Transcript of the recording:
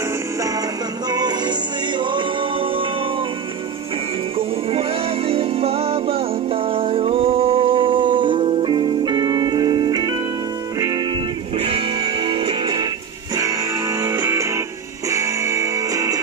Tatanong sa'yo kung pwede pa ba tayo.